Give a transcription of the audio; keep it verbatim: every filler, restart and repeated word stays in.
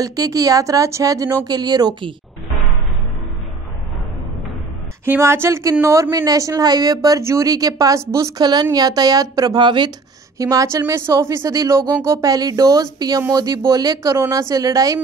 हलके की यात्रा छह दिनों के लिए रोकी। हिमाचल किन्नौर में नेशनल हाईवे पर जूरी के पास भूस्खलन, यातायात प्रभावित। हिमाचल में सौ फीसदी लोगों को पहली डोज, पीएम मोदी बोले कोरोना से लड़ाई।